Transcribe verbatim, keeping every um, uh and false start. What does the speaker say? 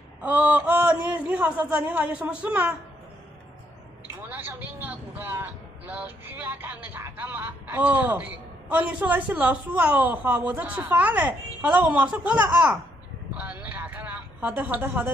哦哦，你你好，嫂子，你好，有什么事吗？我那是另外个老徐啊，干那啥干嘛？哦哦，你说那些老鼠啊？哦，好，我在吃饭嘞。好的，我马上过来啊。啊，那啥干啦？好的，好的，好的。